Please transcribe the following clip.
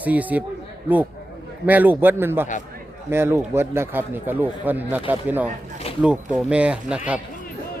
40ลูก แม่ลูกเบิดมันบ่ ครับ แม่ลูกเบิดนะครับ นี่ก็ลูกเพิ่นนะครับ พี่น้องลูกโตแม่นะครับ